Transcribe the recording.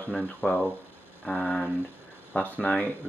2012, and last night